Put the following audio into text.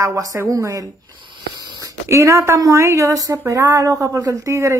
Agua, según él. Y nada, estamos ahí, yo desesperada, loca, porque el tigre.